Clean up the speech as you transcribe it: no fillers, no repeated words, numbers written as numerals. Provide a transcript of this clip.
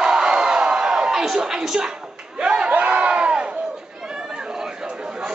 Are you sure? Are you sure?